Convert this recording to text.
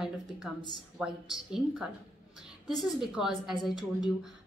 Kind of becomes white in color. This is because, as I told you,